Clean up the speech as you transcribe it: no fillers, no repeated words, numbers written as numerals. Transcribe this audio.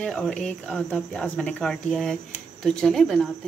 और एक आधा प्याज मैंने काट दिया है। तो चलें बनाते।